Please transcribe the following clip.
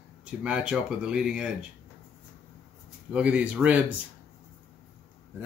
to match up with the leading edge. Look at these ribs. It